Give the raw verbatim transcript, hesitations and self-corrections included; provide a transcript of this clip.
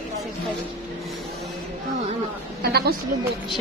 Oh, ano. Kanta ko sa lubot.